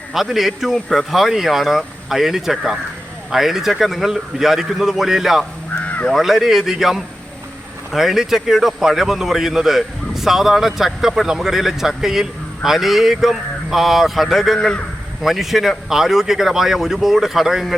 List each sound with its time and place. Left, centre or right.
0.1 s a man's voice: centre
5.8 s caw: left
6.1 s a man's voice: centre